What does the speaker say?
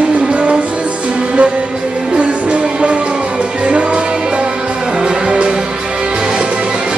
Houses and ladies were walking on by.